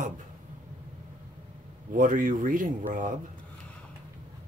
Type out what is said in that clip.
What are you reading, Rob?